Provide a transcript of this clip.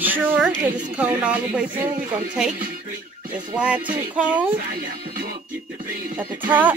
Sure that it's combed all the way through. We're going to take this wide tooth comb at the top.